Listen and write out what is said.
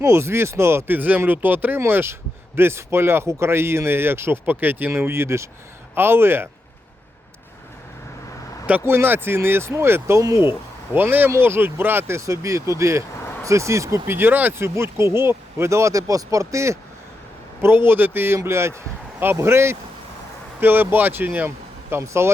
Ну, звісно, ти землю то отримуєш десь в полях України, якщо в пакеті не уїдеш. Але такої нації не існує, тому вони можуть брати собі туди Російську Федерацію, будь-кого, видавати паспорти, проводити їм, блядь, апгрейд телебаченням, там.